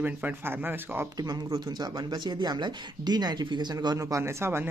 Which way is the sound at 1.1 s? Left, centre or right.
Right.